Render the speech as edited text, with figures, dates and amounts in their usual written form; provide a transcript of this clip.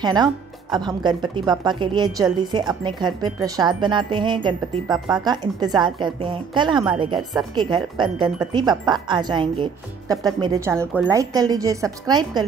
है ना। अब हम गणपति बाप्पा के लिए जल्दी से अपने घर पे प्रसाद बनाते हैं, गणपति बाप्पा का इंतज़ार करते हैं। कल हमारे घर सबके घर पर गणपति बाप्पा आ जाएंगे। तब तक मेरे चैनल को लाइक कर लीजिए, सब्सक्राइब कर।